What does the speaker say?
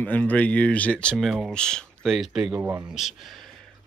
And reuse it to mills, these bigger ones.